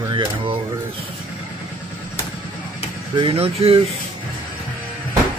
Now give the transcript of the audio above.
Gonna get involved with this. Three nudges.